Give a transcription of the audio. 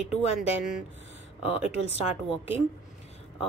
2, and then it will start working.